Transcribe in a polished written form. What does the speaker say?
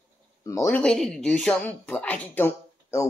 Motivated to do something, but I just don't know.